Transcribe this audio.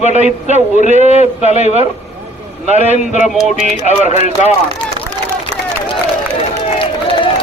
படைத்த ஒரே தலைவர் நரேந்திர மோடி அவர்கள்தான்.